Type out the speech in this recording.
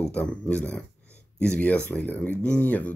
Там, не знаю, известный. Или... Он говорит, нет,